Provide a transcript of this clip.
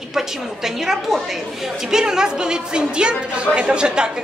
И почему-то не работает. Теперь у нас был инцидент, это уже так.